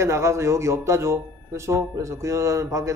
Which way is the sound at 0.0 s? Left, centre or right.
Right.